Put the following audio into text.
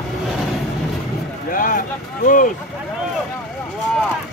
Ya, terus.